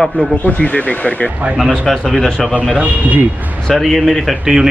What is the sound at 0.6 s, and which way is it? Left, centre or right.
Speech, left.